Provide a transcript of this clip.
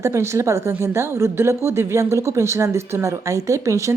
పెన్షన్ల పథకం కింద వృద్ధులకు, దివ్యాంగులకు పెన్షన్ అందిస్తున్నారు. అయితే పెన్షన్